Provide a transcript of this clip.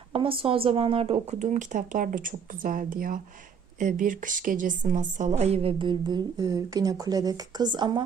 Ama son zamanlarda okuduğum kitaplar da çok güzeldi ya. Bir Kış Gecesi Masalı, Ayı ve Bülbül, yine Kuledeki Kız ama.